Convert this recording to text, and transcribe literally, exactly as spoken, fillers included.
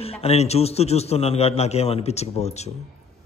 అని నేను చూస్తూ చూస్తున్నాను కాబట్టి నాకేం అనిపించకపోవచ్చు.